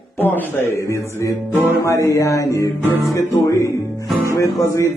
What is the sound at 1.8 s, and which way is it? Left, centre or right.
Music, left.